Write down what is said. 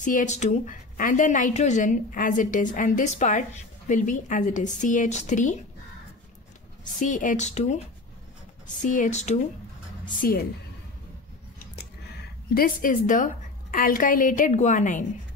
CH2, and the nitrogen as it is, and this part will be as it is, CH3, CH2, CH2, Cl. This is the alkylated guanine.